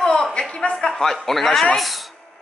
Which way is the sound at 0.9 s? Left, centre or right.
Centre.